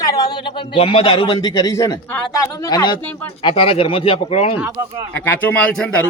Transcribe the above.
કાઢવાનું એટલે પછી ગામમાં દારૂબંધી કરી છે ને? હા, તારું મેં અને કાઢ્યું જ નહીં પણ. આ તારા ઘરમાંથી આ પકડવાનું ને? હા, પકડવાનું. આ કાચો માલ છે ને દારૂ.